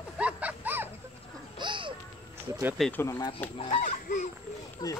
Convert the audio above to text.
เดี๋ยวเผลอเตะชนออกมาตกน้ำ นี่